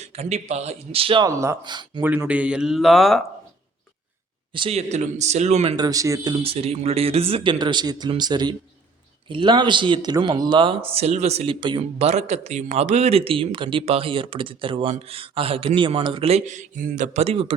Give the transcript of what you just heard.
கண்டிப்பாக இன்ஷா அல்லாஹ் உங்களினுடைய எல்லா விஷயத்திலும், செல்வம் என்ற விஷயத்திலும் சரி, உங்களுடைய ரிசுக் என்ற விஷயத்திலும் சரி, எல்லா விஷயத்திலும் அல்லாஹ் செல்வ செழிப்பையும் பரக்கத்தையும் அபிவிருத்தியும் கண்டிப்பாக ஏற்படுத்தி தருவான். ஆக கண்ணியமானவர்களே, இந்த பதிவு.